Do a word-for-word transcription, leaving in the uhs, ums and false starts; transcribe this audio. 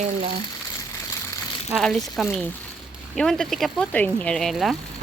Ella. Aalis kami. You want to take a photo in here, Ella?